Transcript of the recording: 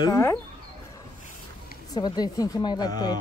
So what do you think? He might like to eat?